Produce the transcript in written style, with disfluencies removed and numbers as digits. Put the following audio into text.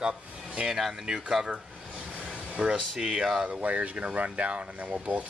Up in on the new cover. We'll see the wire's going to run down, and then we'll bolt